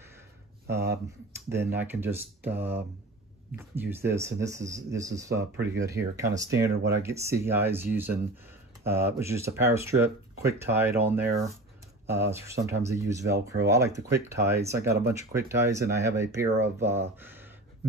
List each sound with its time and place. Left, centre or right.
0.7 s speech: right
1.5 s speech: centre